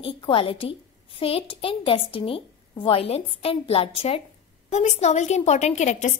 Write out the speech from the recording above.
Equality, fate and destiny, violence and bloodshed. हम इस novel के इंपॉर्टेंट कैरेक्टर्स।